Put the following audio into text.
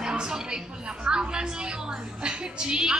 I'm so grateful na ako. Hanggang ngayon. G!